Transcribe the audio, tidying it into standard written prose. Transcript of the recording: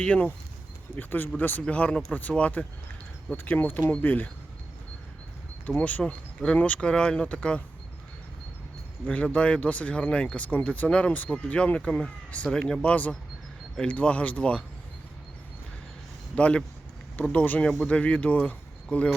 І хтось буде собі гарно працювати на такому автомобілі. Тому що ренушка реально така виглядає досить гарненька. З кондиціонером, склопідйомниками, середня база L2H2. Далі продовження буде відео, коли.